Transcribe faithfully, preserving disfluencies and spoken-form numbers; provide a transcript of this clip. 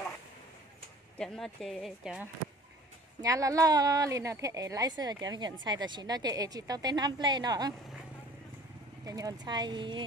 Cho nó chị cho nhà lo lo liền nó thế lái xe cho nhận saiแต่xin nó chị chỉ tao tên năm lên nó cho nhận sai.